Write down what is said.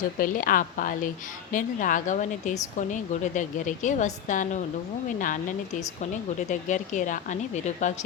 పెళ్ళి ఆపాలి. నేను రాఘవని తీసుకొని గుడి దగ్గరికి వస్తాను, నువ్వు మీ నాన్నని తీసుకొని గుడి దగ్గరికి రా అని విరూపాక్షి.